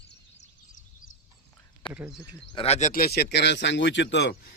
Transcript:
राज्यातल्या शेतकऱ्याला सांगू इच्छितो.